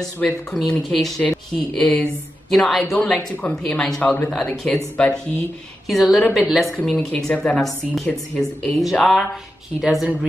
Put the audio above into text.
With communication, he is, you know, I don't like to compare my child with other kids, but he's a little bit less communicative than I've seen kids his age are. He doesn't